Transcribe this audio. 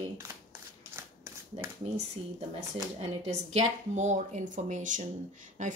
Let me see the message, and it is get more information. Now, if